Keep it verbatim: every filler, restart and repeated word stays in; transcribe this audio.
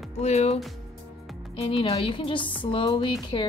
blue. And you know, you can just slowly carry